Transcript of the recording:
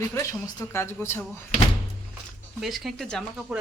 করে সমস্ত কাজ গোছাবো। বেশ খানিকটা জামা কাপড়।